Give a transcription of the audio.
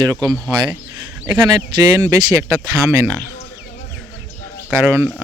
যেরকম হয়। এখানে ট্রেন বেশি একটা থামে না, কারণ।